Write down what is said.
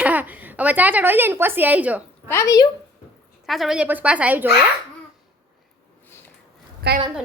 હવે ચાચડ હોય જાય ને પછી આવી જો. કાં આવી ગયું? ચાચડ હોય જાય પછી પાછા આવી જો હો. કાંઈ વાંધો.